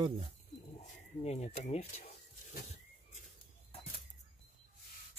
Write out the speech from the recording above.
Ладно. Не, там нефть. Сейчас.